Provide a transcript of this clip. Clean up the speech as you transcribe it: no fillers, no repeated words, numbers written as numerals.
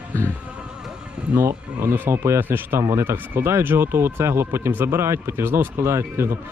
Ну, одним словом пояснюю, що там вони так складають вже готову цеглу, потім забирають, потім знову складають, потім знову.